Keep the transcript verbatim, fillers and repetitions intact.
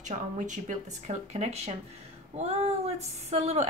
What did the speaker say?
On which you built this connection, well, it's a little